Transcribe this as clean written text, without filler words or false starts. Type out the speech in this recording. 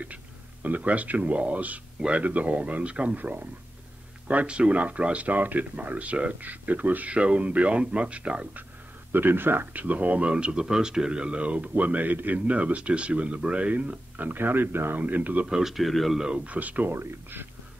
And the question was, where did the hormones come from? Quite soon after I started my research, it was shown beyond much doubt that in fact the hormones of the posterior lobe were made in nervous tissue in the brain and carried down into the posterior lobe for storage.